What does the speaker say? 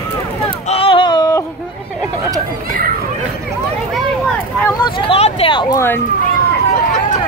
Oh! I almost caught that one.